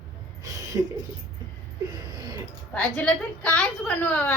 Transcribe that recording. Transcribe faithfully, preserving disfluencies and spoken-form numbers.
भाजीला तर कायच बनवावा.